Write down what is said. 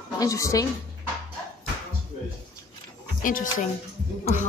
Interesting. Interesting.